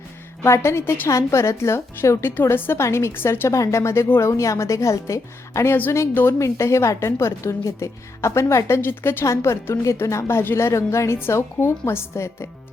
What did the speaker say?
वाटण इथे छान परतलं. शेवटी थोडंसं पाणी मिक्सरच्या भांड्यामध्ये घोळवून यामध्ये घालते आणि अजून एक 2 मिनटं हे वाटण परतून घेते. आपण वाटण जितकं छान परतून घेतो ना, भाजीला रंग आणि चव खूप मस्त येते.